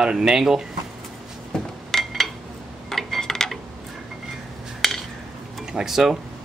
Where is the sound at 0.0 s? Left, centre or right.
Centre.